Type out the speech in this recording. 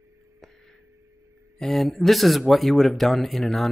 And this is what you would have done in an